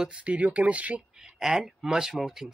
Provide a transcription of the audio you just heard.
Stereochemistry and much more things.